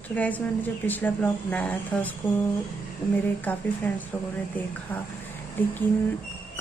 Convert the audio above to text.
तो गाइस मैंने जो पिछला ब्लॉग बनाया था उसको मेरे काफ़ी फ्रेंड्स लोगों ने देखा, लेकिन